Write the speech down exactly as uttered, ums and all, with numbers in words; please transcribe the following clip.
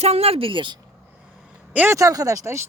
İnsanlar bilir. Evet arkadaşlar işte.